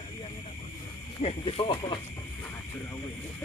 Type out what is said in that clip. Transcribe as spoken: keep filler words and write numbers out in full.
Liyane tak godhong. Ajur aku ini.